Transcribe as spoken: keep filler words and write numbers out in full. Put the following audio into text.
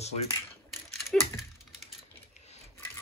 Asleep.